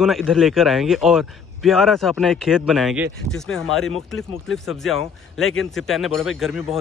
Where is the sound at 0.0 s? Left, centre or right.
Centre.